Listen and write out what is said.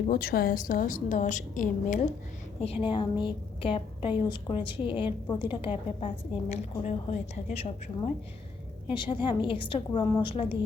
Soya sauce 10 ml। এখানে আমি ক্যাপটা ইউজ করেছি, এর প্রতিটা ক্যাপে 5 ml করে হয়ে থাকে সবসময়। এর সাথে আমি এক্সট্রা গুঁড়া মশলা দিয়ে।